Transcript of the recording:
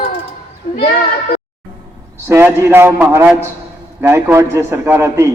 સયાજીરાવ મહારાજ ગાયકવાડ જે સરકાર હતી.